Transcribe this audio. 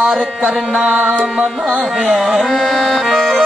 करना मना है।